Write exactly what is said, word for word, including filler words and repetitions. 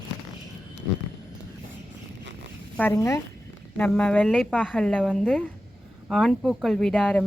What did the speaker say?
பாருங்கள், நம்ம வெள்ளைப்பாகலில் வந்து ஆண் பூக்கள் விட ஆரம்பி.